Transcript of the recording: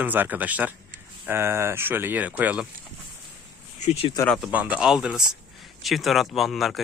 Arkadaşlar. Şöyle yere koyalım. Şu çift taraflı bandı aldınız. Çift taraflı bandın arkadaşlar.